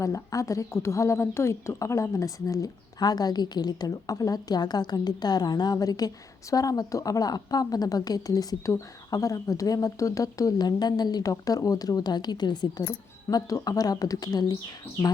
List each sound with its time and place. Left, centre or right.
0.0 s a woman's voice: left
13.3 s a woman's voice: left